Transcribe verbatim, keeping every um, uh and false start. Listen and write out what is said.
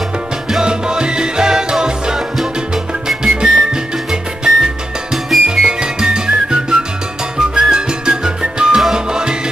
Yo moriré gozando. Yo moriré.